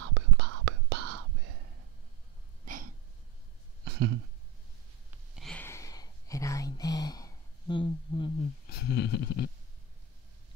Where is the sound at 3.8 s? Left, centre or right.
Right.